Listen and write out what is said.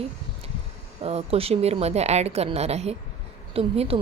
कोशिंबीरमध्ये add करणार आहे. तुम्ही.